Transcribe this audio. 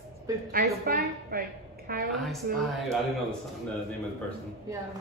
I Spy by Kyle. I Spy. I didn't know the name of the person. Yeah.